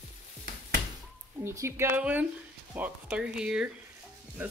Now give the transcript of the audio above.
And you keep going, walk through here. This